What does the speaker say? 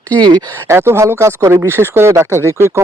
এত ভালো কাজ করে, বিশেষ করে ডাক্তার রেকওয়েগ।